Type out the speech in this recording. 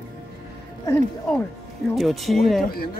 97呢？